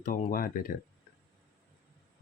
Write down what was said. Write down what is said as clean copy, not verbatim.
ตรงวาดไปเถอะ